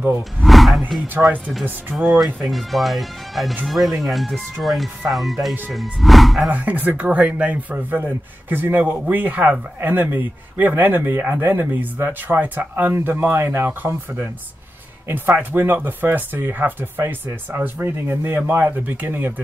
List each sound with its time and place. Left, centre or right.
0.4 s speech: centre
1.1 s a man's voice: right
2.4 s speech: centre
6.5 s a man's voice: right